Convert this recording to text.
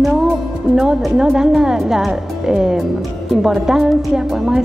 No dan la importancia, podemos